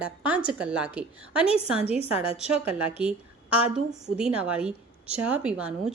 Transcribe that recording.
5:30 કલાકે અને સાંજે 6:30 કલાકે આદુ ફુદીનાવાળી ચા પીવાનું.